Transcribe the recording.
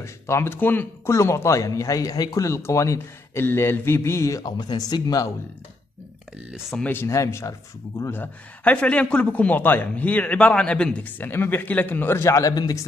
طبعا بتكون كله معطاه، يعني هي كل القوانين، ال VB أو مثلا سيجما أو السميشن هاي مش عارف شو بيقولوا لها، هاي فعليا كله بيكون معطاه، يعني هي عبارة عن appendix. يعني اما بيحكي لك انه ارجع على ال appendix.